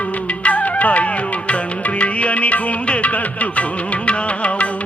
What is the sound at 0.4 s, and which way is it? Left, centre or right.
Music, left.